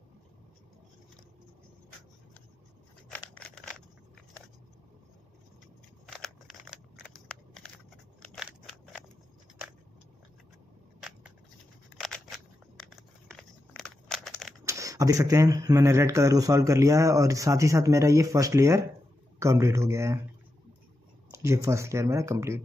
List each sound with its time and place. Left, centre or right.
3.1 s scissors: centre
6.0 s scissors: centre
11.0 s biting: centre
12.0 s a sound: centre
14.6 s speech: centre
21.3 s speech: centre